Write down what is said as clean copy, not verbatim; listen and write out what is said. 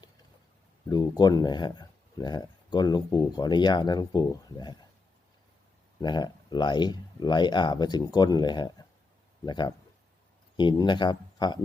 ดูก้นหน่อยฮะนะฮะก้นหลวงปู่ขออนุญาตนะหลวงปู่นะฮะ นะฮะไหลอาบไปถึงก้นเลยฮะ นะครับ หินนะครับพระ